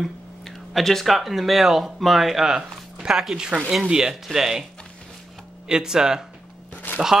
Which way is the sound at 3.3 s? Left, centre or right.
Centre.